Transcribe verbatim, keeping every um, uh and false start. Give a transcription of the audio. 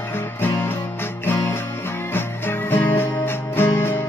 (no speech)